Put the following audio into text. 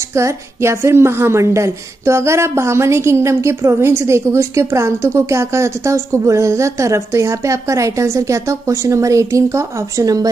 कर या फिर महामंडल। तो अगर आप बहमनी किंगडम के प्रोविंस देखोगे, उसके प्रांतों को क्या कहा जाता था, उसको बोला जाता था तरफ। तो यहाँ पे आपका राइट आंसर क्या था क्वेश्चन नंबर 18 का ऑप्शन नंबर